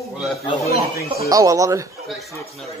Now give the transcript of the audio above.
I'll do anything to Oh, a lot of. For the CX Network.